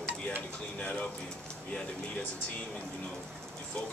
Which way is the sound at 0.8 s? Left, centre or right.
Centre.